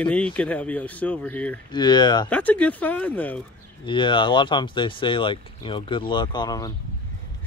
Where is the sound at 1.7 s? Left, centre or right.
Centre.